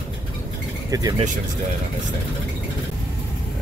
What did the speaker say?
Get the emissions done on this thing.